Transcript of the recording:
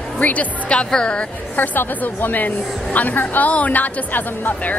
Rediscover herself as a woman on her own, not just as a mother.